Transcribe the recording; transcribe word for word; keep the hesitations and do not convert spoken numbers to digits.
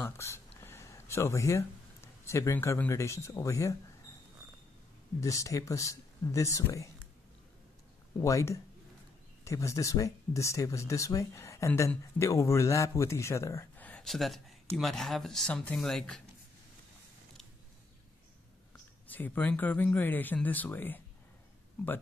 Marks. So over here, tapering, curving gradations. Over here, this tapers this way, wide, tapers this way, this tapers this way, and then they overlap with each other, so that you might have something like tapering, curving gradation this way, but